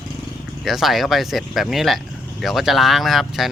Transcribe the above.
เดี๋ยวใส่เข้าไปเสร็จแบบนี้แหละ เดี๋ยวก็จะล้างนะครับใช้